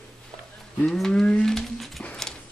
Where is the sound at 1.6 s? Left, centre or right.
Centre.